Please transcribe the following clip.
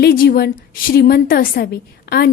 जीवन श्रीमंत असावे आणि.